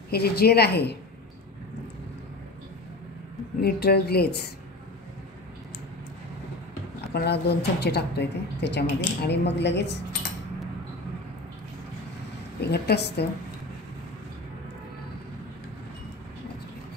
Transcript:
हे जे jail आहे neutral glaze, आपण 2 चमचे टाकतोय ते त्याच्यामध्ये आणि मग लगेच ते घट्ट असतं.